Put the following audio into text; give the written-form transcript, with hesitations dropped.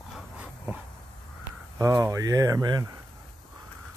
Oh yeah, man.